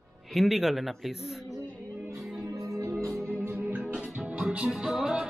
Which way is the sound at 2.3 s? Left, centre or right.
Right.